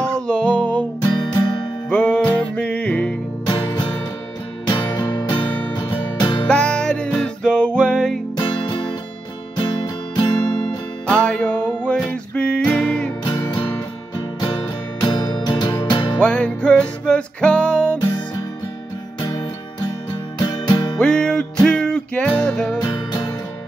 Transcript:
All over me. That is the way I always be. When Christmas comes, we're together.